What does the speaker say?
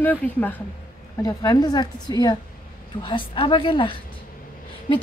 Möglich machen. Und der Fremde sagte zu ihr: Du hast aber gelacht. Mit